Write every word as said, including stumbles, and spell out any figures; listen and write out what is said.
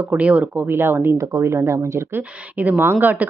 கூடிய ஒரு கோவிலாக வந்து இந்த கோவில் வந்து அமைஞ்சிருக்கு. இது மாங்காட்டு.